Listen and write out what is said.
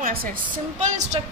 Acid. Simple structure.